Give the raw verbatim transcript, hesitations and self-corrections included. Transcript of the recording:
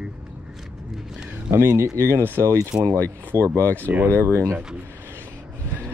I mean, you're gonna sell each one like four bucks or Yeah, whatever, and exactly.